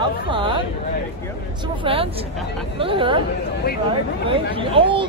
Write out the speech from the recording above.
Have fun. Super friends. Look at her. Thank you. Oh.